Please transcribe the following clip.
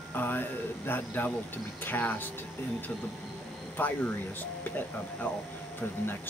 That devil to be cast into the fieriest pit of hell for the next